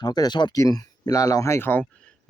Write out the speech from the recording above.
เขาก็จะชอบกินเวลาเราให้เขา